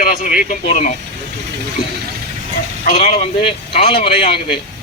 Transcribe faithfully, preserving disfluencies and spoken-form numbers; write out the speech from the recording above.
வெயிட்டும் போடணும். அதனால் வந்து காலம் வரையும் ஆகுது.